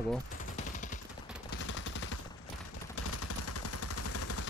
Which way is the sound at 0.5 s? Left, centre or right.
Left.